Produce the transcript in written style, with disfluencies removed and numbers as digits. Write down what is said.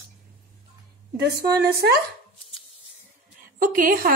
This one is a, okay,